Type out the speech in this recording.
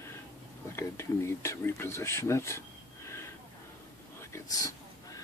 Like I do need to reposition it. Like it's.